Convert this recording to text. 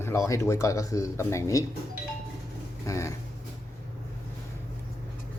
เราให้ดูไว้ก่อนก็คือตำแหน่งนี้